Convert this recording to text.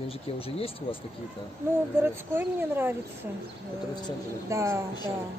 Геленджике уже есть у вас какие-то? Ну, городской мне нравится. Который в центре Да.